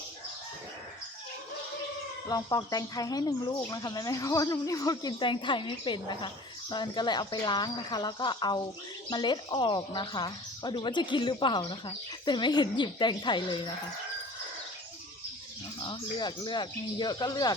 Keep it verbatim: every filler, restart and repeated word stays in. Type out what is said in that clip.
ลองปอกแตงไทยให้หนึ่งลูกนะคะแม่แม่เพราะว่านุ่มนิ่มเขากินแตงไทยไม่เป็นนะคะน้องเอิญก็เลยเอาไปล้างนะคะ แล้วก็เอาเมล็ดออกนะคะ ก็ดูว่าจะกินหรือเปล่านะคะ แต่ไม่เห็นหยิบแตงไทยเลยนะคะ อ๋อเลือกเลือกมีเยอะก็เลือก